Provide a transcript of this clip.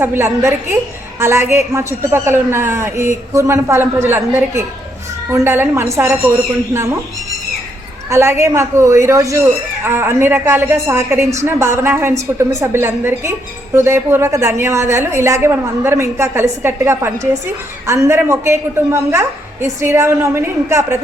సభ్యులందరికీ, అలాగే మా చుట్టుపక్కల ఉన్న ఈ కూర్మన్నపాలెం ప్రజలందరికీ ఉండాలని మనసారా కోరుకుంటున్నాము. అలాగే మాకు ఈరోజు అన్ని రకాలుగా సహకరించిన భావనా హెవెన్స్ కుటుంబ సభ్యులందరికీ హృదయపూర్వక ధన్యవాదాలు. ఇలాగే మనం అందరం ఇంకా కలిసికట్టుగా పనిచేసి అందరం ఒకే కుటుంబంగా ఈ శ్రీరామనవమిని ఇంకా ప్రతి